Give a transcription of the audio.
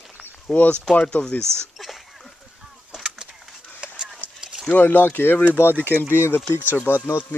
Who was part of this? You are lucky, everybody can be in the picture, but not me.